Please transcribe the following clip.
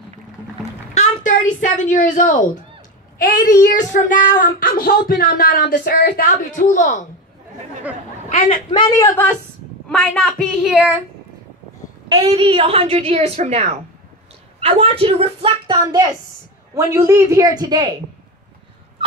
I'm 37 years old. 80 years from now, I'm hoping I'm not on this earth. I'll be too long. And many of us might not be here 80, 100 years from now. I want you to reflect on this when you leave here today.